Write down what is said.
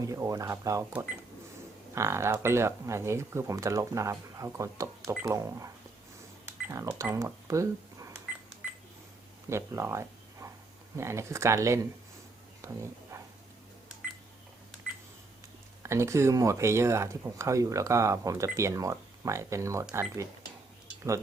วิดีโอนะครับ เรากด แล้วก็เลือกอันนี้คือผมจะลบนะครับแล้วกดตกลง ลบทั้งหมดปุ๊บ เรียบร้อย เนี่ยอันนี้คือการเล่น ตรงนี้ อันนี้คือโหมด player ที่ผมเข้าอยู่แล้วก็ผมจะเปลี่ยนโหมดใหม่เป็นโหมดอัดวิด